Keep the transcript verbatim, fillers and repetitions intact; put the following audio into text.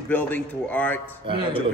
Building through art.